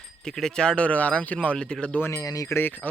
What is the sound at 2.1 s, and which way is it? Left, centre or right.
Speech, left.